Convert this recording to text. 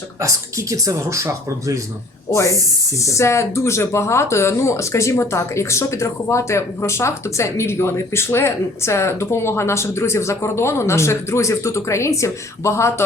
А скільки це в грошах приблизно? Ой, це дуже багато. Ну, скажімо так, якщо підрахувати в грошах, то це мільйони пішли. Це допомога наших друзів за кордону, наших друзів тут, українців. Багато.